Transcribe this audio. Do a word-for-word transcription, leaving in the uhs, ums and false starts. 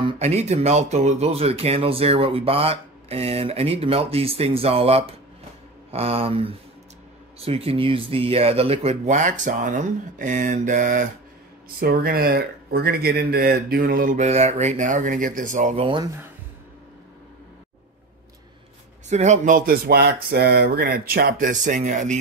I need to melt those. Those are the candles there, what we bought, and I need to melt these things all up, um, so we can use the, uh, the liquid wax on them. And, uh, so we're gonna we're gonna get into doing a little bit of that right now. We're gonna get this all going. So to help melt this wax, uh, we're gonna chop this thing, uh, these.